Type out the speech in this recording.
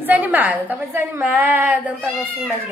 Desanimada, tava desanimada, não tava afim mais de